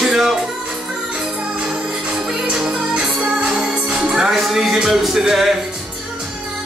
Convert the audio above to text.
Up. Nice and easy moves today.